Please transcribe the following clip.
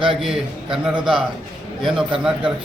ಹಾಗಾಗಿ ಕನ್ನಡದ ಏನು ಕರ್ನಾಟಕ.